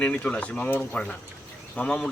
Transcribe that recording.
নিয়ে চলে আসি। মামা ওরকম করে না, মামা।